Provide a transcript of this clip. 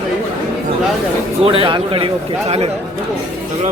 गोड आहे. दाल कढी, ओके, चालेल. सगळं.